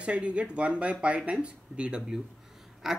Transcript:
Side you get 1 by pi times dw.